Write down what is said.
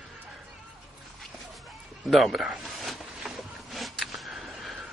Dobra.